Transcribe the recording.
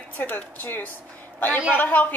To the juice. Let your brother help you.